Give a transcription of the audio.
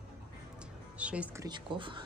6 крючков.